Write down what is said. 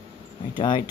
I dyed